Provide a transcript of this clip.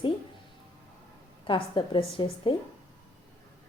కాస్త ప్రెస్ చేస్తే.